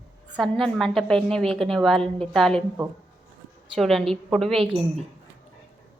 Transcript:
సన్నని మంటపైనే వేగనివ్వాలండి తాలింపు. చూడండి, ఇప్పుడు వేగింది.